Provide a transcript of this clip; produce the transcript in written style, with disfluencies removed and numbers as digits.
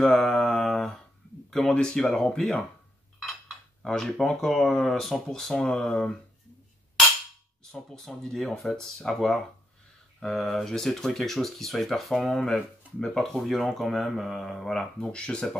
Va commander ce qui va le remplir. Alors j'ai pas encore 100% d'idées en fait, à voir. Je vais essayer de trouver quelque chose qui soit performant, mais pas trop violent quand même. Voilà, donc je sais pas.